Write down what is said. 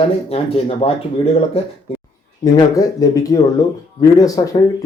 ഞാൻ ചെയ്യുന്ന ബാക്കി വീഡിയോകളൊക്കെ നിങ്ങൾക്ക് ലഭിക്കുകയുള്ളൂ. വീഡിയോ സെക്ഷനിൽ.